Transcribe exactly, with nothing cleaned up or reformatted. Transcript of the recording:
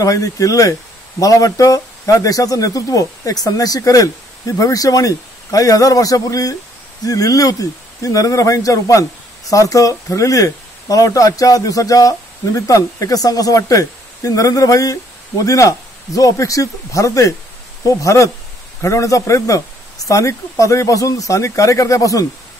भाईंनी केलेलं आहे. मला वाटतं ह्या देशाचं नेतृत्व एक संन्याशी करेल ही भविष्यवाणी काही हजार वर्षापूर्वी जी लिहिली होती ती नरेंद्रभाईंच्या रूपात सार्थ ठरलेली आहे. मला वाटतं आजच्या दिवसाच्या निमित्तानं एकच सांगावंसं वाटतंय की नरेंद्रभाई मोदींना जो अपेक्षित भारत आहे तो भारत घडवण्याचा प्रयत्न स्थानिक पातळीपासून, स्थानिक कार्यकर्त्यापासून.